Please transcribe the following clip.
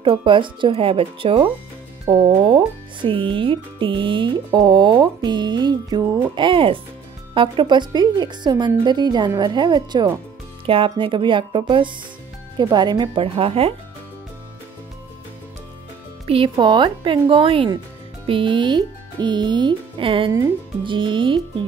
Octopus जो है बच्चों, OCTOPUS। Octopus भी एक समुद्री जानवर है बच्चों। क्या आपने कभी ऑक्टोपस के बारे में पढ़ा है? P for penguin, PENGUIN।